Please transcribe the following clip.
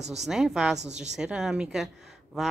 Né? Vasos de cerâmica,